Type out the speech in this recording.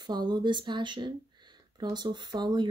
Follow this passion, but also follow your